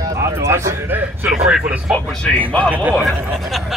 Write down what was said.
I know I should have prayed for the smoke machine, my Lord.